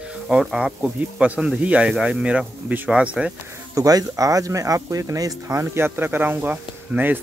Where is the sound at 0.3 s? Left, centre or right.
Centre.